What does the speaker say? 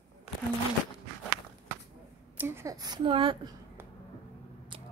That's smart.